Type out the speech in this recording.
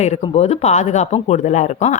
இருக்கும்போது பாதுகாப்பும் கூடுதலாக இருக்கும்.